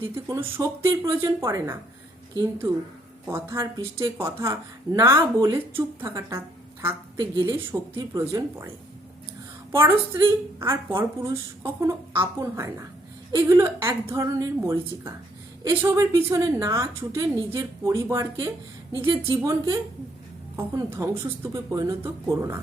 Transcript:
দিতে কোনো শক্তির প্রয়োজন পড়ে না, কিন্তু কথার পৃষ্ঠে কথা না বলে চুপ থাকতে গেলে শক্তির প্রয়োজন পড়ে। পরস্ত্রী আর পরপুরুষ কখনো আপন হয় না, এগুলো এক ধরনের মরীচিকা। এসবের পিছনে না ছুটে নিজের পরিবারকে, নিজের জীবনকে কখনো ধ্বংসস্তূপে পরিণত করো না।